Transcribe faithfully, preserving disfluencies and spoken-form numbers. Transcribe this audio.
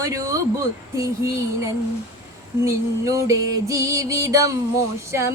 ഒരു ബുദ്ധിഹീനൻ, നിന്നുടെ ജീവിതം മോശം.